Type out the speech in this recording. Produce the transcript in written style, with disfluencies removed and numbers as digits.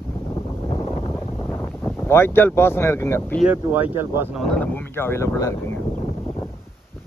வாய்க்கால் பாசனம் இருக்குங்க. பிஏபி வாய்க்கால் பாசனம் வந்து அந்த பூமிக்கு அவைலபிளாக இருக்குங்க.